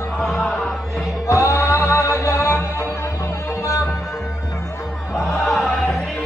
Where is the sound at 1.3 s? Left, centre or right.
Left.